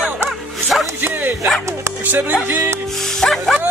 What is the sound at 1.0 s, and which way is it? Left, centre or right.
Speech, right.